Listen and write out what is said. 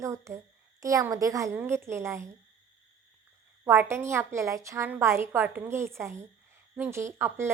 होतं ते यामध्ये घालून घेतलेलं आहे. वाटण हे आपल्याला छान बारीक वाटून घ्यायचं आहे, म्हणजे आपलं.